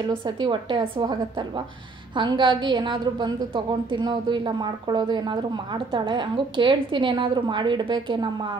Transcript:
ಕೆಲವು ಸತಿ ಹೊಟ್ಟೆ ಹಸಿವಾಗತ್ತಲ್ವ, ಹಾಗಾಗಿ ಏನಾದರೂ ಬಂದು ತೊಗೊಂಡು ತಿನ್ನೋದು ಇಲ್ಲ ಮಾಡ್ಕೊಳ್ಳೋದು ಏನಾದರೂ ಮಾಡ್ತಾಳೆ. ಹಂಗೂ ಕೇಳ್ತೀನಿ ಏನಾದರೂ ಮಾಡಿ ಇಡಬೇಕೇನಮ್ಮ.